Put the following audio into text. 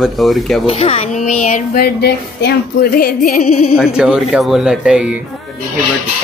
बताओ और क्या बोलना? कान में ईयरबड रखते हैं पूरे दिन। अच्छा, और क्या बोलना चाहिए? देखिए।